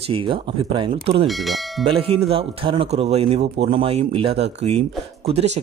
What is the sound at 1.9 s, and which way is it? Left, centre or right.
Speech, right.